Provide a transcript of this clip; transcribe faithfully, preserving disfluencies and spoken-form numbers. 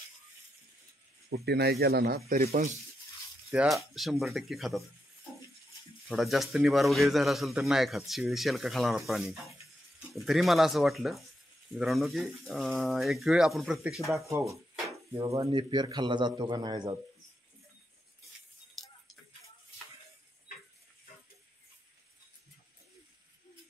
कुट्टी नाही केला ना तरी पण त्या शंभर टक्के खातात. थोडा जास्त निवार वगैरे झाला असेल तर नाही खात, शेळी शेलका खाणारा प्राणी. पण तरी मला असं वाटलं मित्रांनो की एक वेळ आपण प्रत्यक्ष दाखवावं की बाबा नेपियर खाल्ला जातो का नाही जात.